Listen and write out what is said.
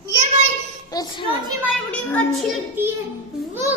ये भाई रोजी हमारी वीडियो अच्छी लगती है वो।